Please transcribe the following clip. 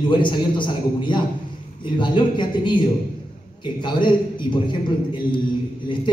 Lugares abiertos a la comunidad. El valor que ha tenido que el Cabred y, por ejemplo, el